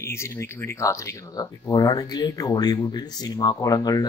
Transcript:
ഈ സിനിമയ്ക്ക് വേണ്ടി കാത്തിരിക്കുന്നത്. ഇപ്പോഴാണെങ്കിൽ ടോളിവുഡിൽ സിനിമാ കോളങ്ങളിൽ